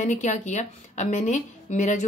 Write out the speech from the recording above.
मैंने क्या किया, अब मैंने मेरा जो